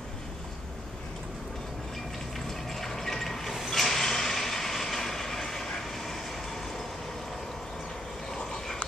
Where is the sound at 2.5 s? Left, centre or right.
Centre.